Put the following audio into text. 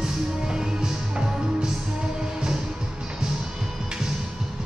Make one mistake.